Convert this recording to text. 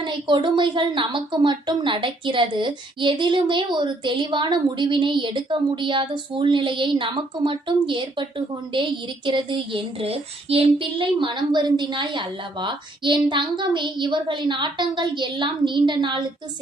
கொடுமைகள் நமக்கு மட்டும் நடக்கிறது, எதிலுமே ஒரு தெளிவான முடிவினை எடுக்க முடியாத சூழ்நிலையை நமக்கு மட்டும் ஏற்பட்டு கொண்டே இருக்கிறது என்று என் பிள்ளை மனம் வருந்தினாய் அல்லவா? என் தங்கமே, இவர்களின் ஆட்டங்கள் எல்லாம் நீண்ட நாளுக்கு.